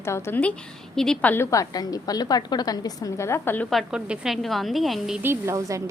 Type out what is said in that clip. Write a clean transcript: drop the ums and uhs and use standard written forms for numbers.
అవుతుంది. ఇది పళ్ళు పార్ట్ అండి. పళ్ళు పార్ట్ కూడా కనిపిస్తుంది కదా, పళ్ళు పార్ట్ కూడా డిఫరెంట్గా ఉంది. అండ్ ఇది బ్లౌజ్ అండి.